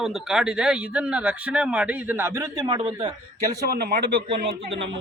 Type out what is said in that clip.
ಒಂದು ಕಾಡಿದೆ. ಇದನ್ನು ರಕ್ಷಣೆ ಮಾಡಿ ಇದನ್ನು ಅಭಿವೃದ್ಧಿ ಮಾಡುವಂಥ ಕೆಲಸವನ್ನು ಮಾಡಬೇಕು ಅನ್ನುವಂಥದ್ದು ನಮ್ಮ.